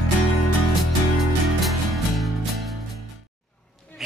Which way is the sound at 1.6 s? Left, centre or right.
Centre.